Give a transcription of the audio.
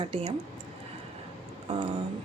ചെയ്യാം.